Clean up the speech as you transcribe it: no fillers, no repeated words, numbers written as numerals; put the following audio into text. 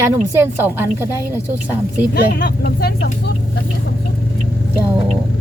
หนมเส้นสองอันก็ได้ละ ชุด 30 เลย หนมเส้นสองชุด กะทิสองชุด เจ้า